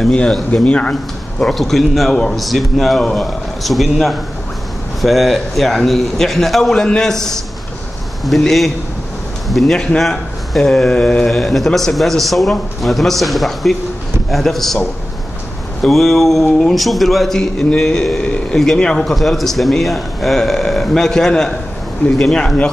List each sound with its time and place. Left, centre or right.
0.1 s speech: centre
1.4 s speech: centre
15.8 s speech: centre